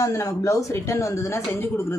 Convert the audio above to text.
வந்து நமக்கு blouse return வந்ததுன்னா செஞ்சு கொடுக்குறது.